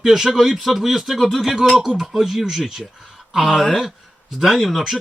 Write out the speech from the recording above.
1 lipca 2022 roku wchodzi w życie. Ale zdaniem na przykład.